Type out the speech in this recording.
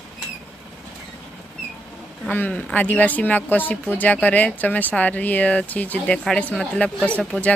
हम आदिवासी में कसी पूजा करे तो मैं सारी चीज देखाड़ेस, मतलब कसं पूजा।